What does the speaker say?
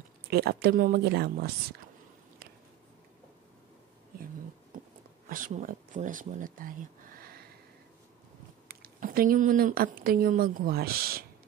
Eh, after mo maghilamos, yan, wash mo, punas muna tayo. After nyo mag-wash,